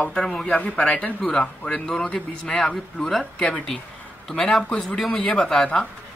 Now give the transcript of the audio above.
Outer में होगी आपकी पैराइटल प्लूरा, और इन दोनों के बीच में है आपकी प्लूरल कैविटी। तो मैंने आपको इस वीडियो में ये बताया था।